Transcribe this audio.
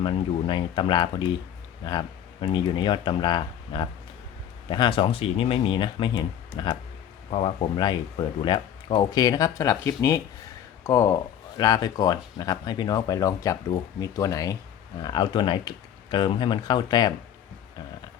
มันอยู่ในตำราพอดีนะครับ มันมีอยู่ในยอดตำรานะครับ แต่ 524 นี่ไม่มีนะ ไม่เห็นนะครับ เพราะว่าผมไล่เปิดดูแล้ว ก็โอเคนะครับสำหรับคลิปนี้ ก็ลาไปก่อนนะครับ ให้พี่น้องไปลองจับดูมีตัวไหนเอาตัวไหนเติมให้มันเข้าแต้ม